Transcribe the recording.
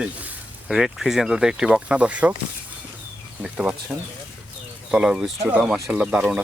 Red Friesian জাতের একটি বকনা দর্শক দেখতে পাচ্ছেন, তলার বৈশিষ্ট্যটা মাশাআল্লাহ দারুণ।